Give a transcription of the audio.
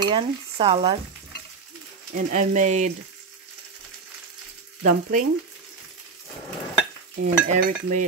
Salad, and I made dumpling, and Eric made